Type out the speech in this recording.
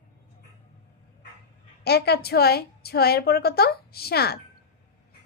1 আর 6, 6-এর পরে কত? 7।